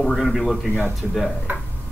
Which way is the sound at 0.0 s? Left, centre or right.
Centre.